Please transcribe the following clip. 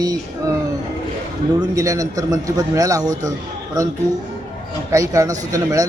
निवडून गेल्यानंतर मंत्रिपद मिळायला हवं होतं, परंतु काही कारणास्तव त्यांना मिळालं.